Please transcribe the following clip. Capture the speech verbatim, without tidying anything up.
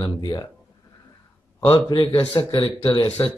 दिया और फिर एक ऐसा करेक्टर, ऐसा।